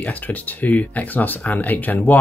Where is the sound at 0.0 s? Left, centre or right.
Left.